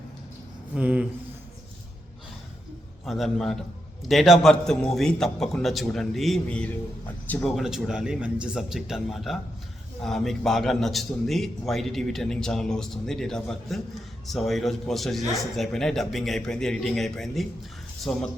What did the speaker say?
అదనమాట. Date of birth movie తప్పకుండా చూడండి, మీరు మర్చిపోకుండా చూడాలి. మంచి సబ్జెక్ట్ అనమాట, మీకు బాగా నచ్చుతుంది. YDTV trending ఛానల్లో వస్తుంది date of birth. So ఈరోజు పోస్టర్ రిలీజ్ అయిపోయినాయి, డబ్బింగ్ అయిపోయింది, ఎడిటింగ్ అయిపోయింది. సో మొత్తం.